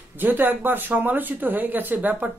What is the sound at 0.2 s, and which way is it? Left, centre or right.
Speech, right.